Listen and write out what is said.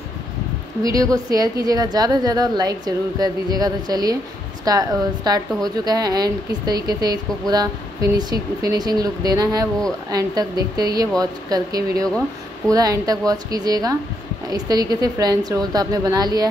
Video को share कीजिएगा ज़्यादा से ज़्यादा और लाइक ज़रूर कर दीजिएगा। तो चलिए स्टार्ट तो हो चुका है एंड किस तरीके से इसको पूरा फिनिशिंग लुक देना है वो एंड तक देखते रहिए, वॉच करके वीडियो को पूरा एंड तक वॉच कीजिएगा। इस तरीके से फ्रेंच रोल तो आपने बना लिया।